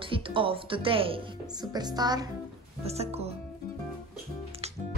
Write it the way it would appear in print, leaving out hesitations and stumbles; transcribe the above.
Outfit of the day. Superstar pa sako.